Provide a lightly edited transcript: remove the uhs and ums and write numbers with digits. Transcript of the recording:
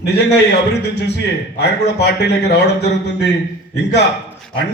నిజంగా ఈ అభివృద్ధిని చూసి ఆయన కూడా పార్టీలోకి రావడం జరుగుతుంది. ఇంకా.